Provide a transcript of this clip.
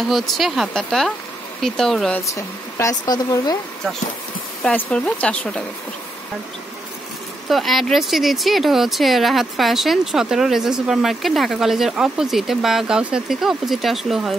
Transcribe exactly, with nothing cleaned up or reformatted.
হচ্ছে হাতাটা, ফিতাও রয়েছে। প্রাইস কত পড়বে? চারশো। প্রাইস পড়বে চারশো টাকা করে। তো অ্যাড্রেসটি দিচ্ছি, এটা হচ্ছে রাহাত ফ্যাশন, সতেরো রেজা সুপার মার্কেট, ঢাকা কলেজের অপোজিটে বা গাউসিয়া থেকে অপোজিটে আসলেও হয়।